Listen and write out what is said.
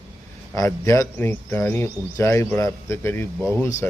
આધ્યાત્મિકતાની ઊંચાઈ પ્રાપ્ત કરવી બહુ.